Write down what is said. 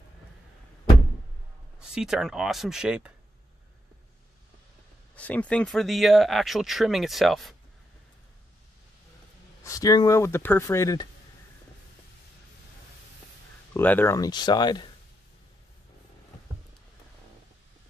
Seats are in awesome shape. Same thing for the actual trimming itself. Steering wheel with the perforated leather on each side.